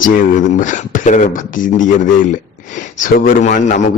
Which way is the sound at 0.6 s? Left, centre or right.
Left.